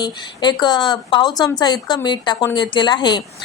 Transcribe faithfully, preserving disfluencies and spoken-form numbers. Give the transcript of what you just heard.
एक पाव चमचा इतकं मीठ टाकून घेतलेलं आहे.